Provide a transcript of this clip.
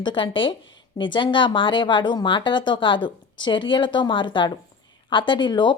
ఎందుకంటే నిజంగా మారేవాడు మాటలతో కాదు, చర్యలతో మారుతాడు. అతడి.